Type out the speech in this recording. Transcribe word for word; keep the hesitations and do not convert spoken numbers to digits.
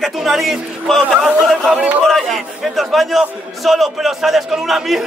Que tu nariz, cuando te vas con el Fabri por allí, entras baño solo, pero sales con una mierda.